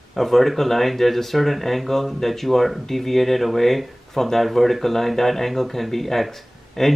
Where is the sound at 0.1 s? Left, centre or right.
Centre.